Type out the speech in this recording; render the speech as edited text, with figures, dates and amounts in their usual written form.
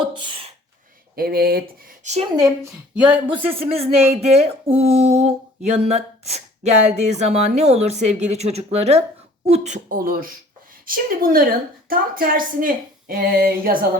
Ot. Evet. Şimdi ya bu sesimiz neydi? U yanına t geldiği zaman ne olur sevgili çocuklarım? Ut olur. Şimdi bunların tam tersini yazalım.